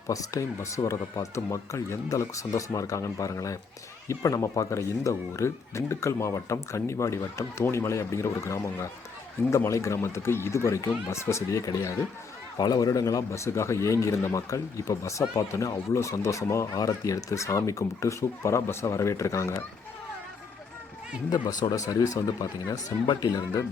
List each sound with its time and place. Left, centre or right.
0.1 s speech: left
12.5 s speech: left
21.2 s speech: left